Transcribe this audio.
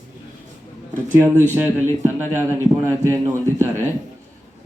ಪ್ರತಿಯೊಂದು ವಿಷಯದಲ್ಲಿ ತನ್ನದೇ ಆದ ನಿಪುಣತೆಯನ್ನು ಹೊಂದಿದ್ದಾರೆ.